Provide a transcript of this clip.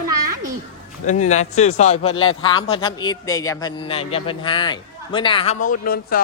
นะนี่ อันนี้นะ ซื้อซอยเพิ่นแล้วถามเพิ่นทำอิฐเด้ ยามเพิ่นน่ะ ยามเพิ่นให้ มื้อหน้าเฮามาอุดหนุนซ